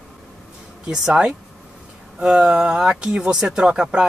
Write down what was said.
Que sai. Aqui você troca para